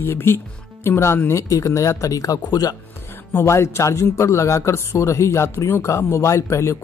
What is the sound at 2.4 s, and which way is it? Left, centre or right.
Speech, left.